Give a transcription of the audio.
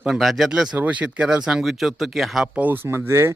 पण राज्यातल्या सर्व शेतकऱ्याला सांगू इच्छितो की हा पाऊस म्हणजे.